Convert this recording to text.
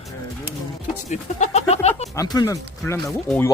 터치돼. 안 풀면 불난다고? 오, 이거.